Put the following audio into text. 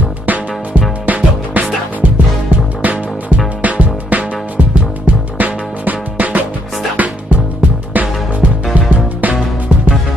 Don't stop. Don't stop.